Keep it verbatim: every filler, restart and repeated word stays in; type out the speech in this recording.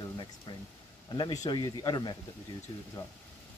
Next spring. And let me show you the other method that we do too as well.